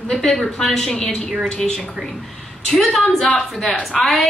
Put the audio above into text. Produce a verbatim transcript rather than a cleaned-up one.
Lipid Replenishing Anti-Irritation Cream. Two thumbs up for this. I